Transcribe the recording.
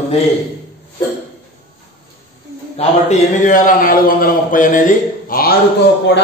ఉంది. కాబట్టి 8430 అనేది 6తో కూడా.